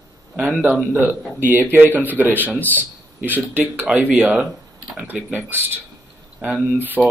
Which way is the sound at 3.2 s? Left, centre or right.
Right.